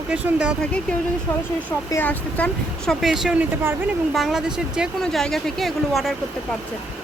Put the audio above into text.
Location দেওয়া থাকে। কেউ যদি সরাসরি শপে আসতে চান, শপে এসেও নিতে পারবেন এবং বাংলাদেশের যে কোনো জায়গা থেকে এগুলো অর্ডার করতে পারছেন।